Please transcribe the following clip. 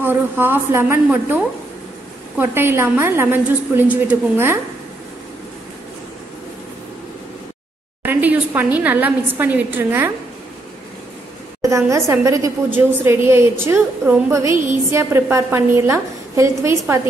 ஒரு half lemon மட்டும் கொட்டை இல்லாமல் லெமன் ஜூஸ் புழிஞ்சு விட்டுக்கோங்க. கரண்டி யூஸ் பண்ணி நல்லா மிக்ஸ் பண்ணி விட்டுருங்க. தாங்க செம்பருத்தி பூ ஜூஸ் ரெடி ஆயிடுச்சு. ரொம்பவே ஈஸியாக ப்ரிப்பேர் பண்ணிடலாம். Health wise.